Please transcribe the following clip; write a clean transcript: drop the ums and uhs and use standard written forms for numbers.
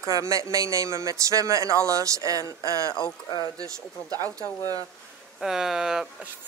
Meenemen met zwemmen en alles. En ook dus op en op de auto.